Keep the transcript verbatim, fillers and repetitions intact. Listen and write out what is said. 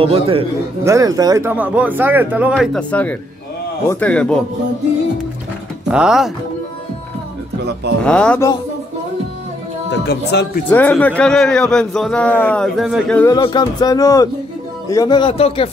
בוא תראה. דניאל, אתה ראית מה? בוא, שראל, אתה לא ראית, שראל. בוא תראה, בוא. אה? את כל הפעם. אבא? אתה קמצן פיצוצים. זה מקרר, יא בן זונה, זה מקרר, זה לא קמצנות. ייגמר התוקף.